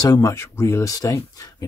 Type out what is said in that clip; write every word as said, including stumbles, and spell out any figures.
So much real estate. I mean,